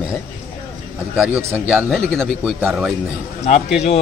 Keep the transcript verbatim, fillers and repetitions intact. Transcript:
है, अधिकारियों के संज्ञान में है, लेकिन अभी कोई कार्रवाई नहीं। आपके जो।